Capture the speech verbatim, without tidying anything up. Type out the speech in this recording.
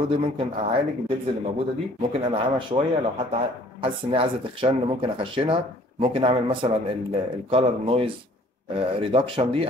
دي ممكن أعالج ال details اللي موجودة دي، ممكن انعمها شوية، لو حتى حاسس ان هي عايزه تخشن ممكن اخشنها، ممكن اعمل مثلا ال color noise reduction دي.